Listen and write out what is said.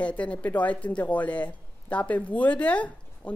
Eine bedeutende Rolle. Dabei wurde, und